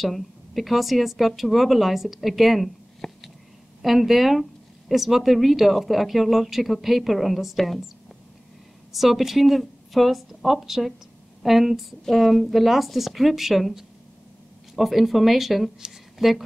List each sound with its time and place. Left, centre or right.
0.0 s speech: centre
3.0 s a sound: centre
3.8 s speech: centre
8.9 s speech: centre